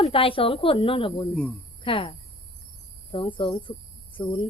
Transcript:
คนตายสองคนเนาะละบน อืม ค่ะ 220